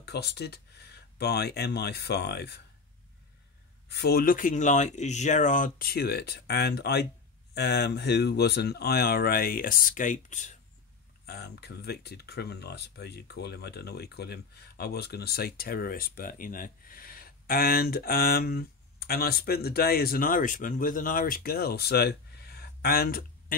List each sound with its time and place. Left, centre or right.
0.0 s speech: left
3.9 s speech: left